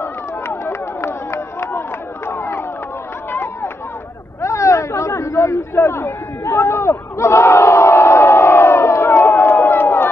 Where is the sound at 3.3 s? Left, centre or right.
Left.